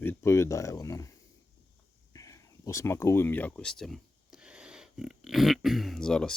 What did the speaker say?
Відповідає вона по смаковим якостям. Зараз.